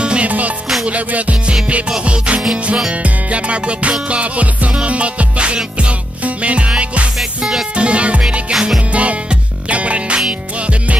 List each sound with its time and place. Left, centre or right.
0.0 s music: right
0.8 s music: right
7.2 s music: centre
7.7 s music: right